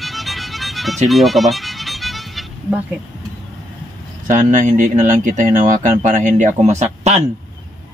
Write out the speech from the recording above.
Kutsilyo ka ba? Bakit? Sana hindi na lang kita hinawakan para hindi ako masaktan.